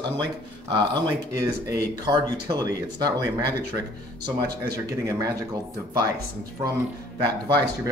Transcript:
Unlink. Unlink is a card utility. It's not really a magic trick so much as you're getting a magical device. And from that device, you'll be